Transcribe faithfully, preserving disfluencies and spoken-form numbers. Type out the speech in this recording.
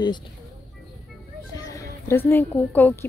Есть. Разные куколки.